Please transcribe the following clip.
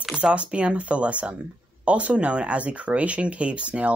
Zospeum tholussum, also known as the Croatian cave snail